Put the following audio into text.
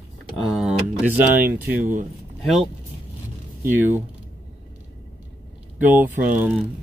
Designed to help you go from